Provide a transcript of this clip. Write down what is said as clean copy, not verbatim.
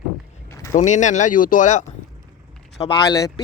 ตรงนี้แน่นแล้วอยู่ตัวแล้ว สบายเลย